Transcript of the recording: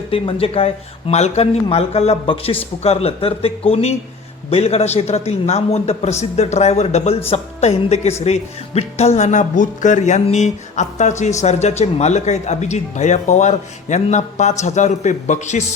ते म्हणजे काय, मालकांनी मालकाला बक्षीस पुकारलं तर ते कोणी? बैलगाडा क्षेत्रातील नामवंत प्रसिद्ध ड्रायव्हर डबल सप्त हिंद केसरी विठ्ठल नाना बुतकर यांनी आत्ताचे सर्जाचे मालक आहेत अभिजित भैया पवार यांना 5000 रुपये बक्षीस.